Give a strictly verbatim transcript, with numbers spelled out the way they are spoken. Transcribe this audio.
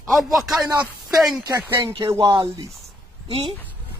And what kind of fenke fenke wall this? Eh?